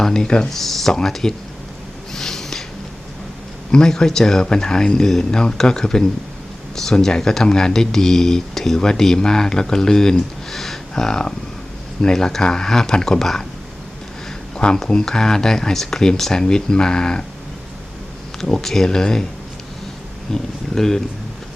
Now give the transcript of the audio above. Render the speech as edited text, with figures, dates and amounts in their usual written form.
อนนี้ก็ 2 อาทิตย์ ไม่ค่อยเจอปัญหาอื่นๆนอกก็คือเป็น ส่วนใหญ่ก็ทำงานได้ดี ถือว่าดีมากแล้วก็ลื่น ในราคา 5,000 กว่าบาท ความคุ้มค่าได้ไอศครีมแซนด์วิชมา โอเคเลย นี่ลื่น